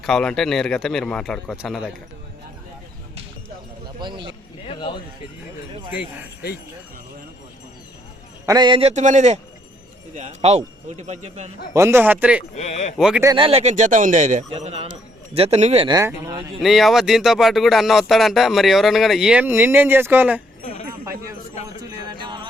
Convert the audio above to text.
కావాలంటే నేరుగా అయితే మీరు మాట్లాడుకోవచ్చు అన్న దగ్గర. అన్న ఏం చెప్తామని ఇది? అవు 1 10 ఒకటేనా లేక జత ఉందా? ఇది జత నువ్వేనా? నీ అవ్వ దీంతో పాటు కూడా అన్న వస్తాడంట. మరి ఎవరన్నా కానీ ఏం నిన్నేం చేసుకోవాలి?